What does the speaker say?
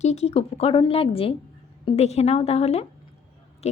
কী কী উপকরণ লাগছে দেখে নাও তাহলে।